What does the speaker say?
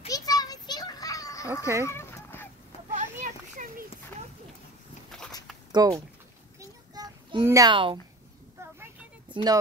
Okay. Go. No. No.